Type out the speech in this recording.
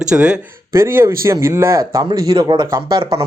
நடிச்சது பெரிய விஷயம் இல்லை. தமிழ் ஹீரோக்களோட கம்பேர் பண்ண.